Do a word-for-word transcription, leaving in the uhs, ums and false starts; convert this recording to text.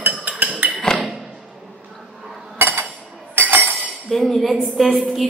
Then let's test if.